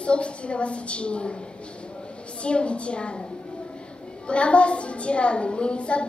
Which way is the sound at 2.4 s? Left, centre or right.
Left.